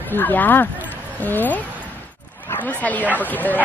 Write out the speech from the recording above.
Y ya, ¿eh? Hemos salido un poquito de